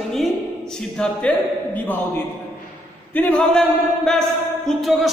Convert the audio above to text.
উনি সিদ্ধার্থের বিবাহ দিয়ে দিলেন। তিনি ভাবলেন, ব্যাস পুত্রকে।